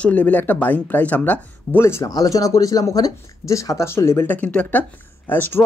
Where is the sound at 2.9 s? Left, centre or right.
Left.